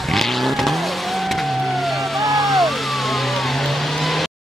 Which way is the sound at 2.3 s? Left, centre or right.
Centre.